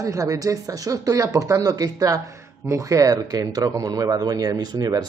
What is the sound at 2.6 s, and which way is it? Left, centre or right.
Speech, right.